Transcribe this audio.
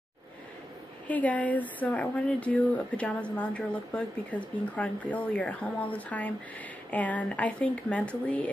Hey guys, so I wanted to do a pajamas and loungewear lookbook because being chronically ill, you're at home all the time, and I think mentally